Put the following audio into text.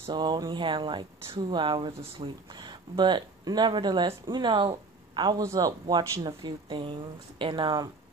So I only had like 2 hours of sleep. But nevertheless, you know, I was up watching a few things, and